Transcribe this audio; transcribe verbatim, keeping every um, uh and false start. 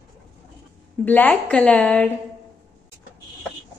Black color.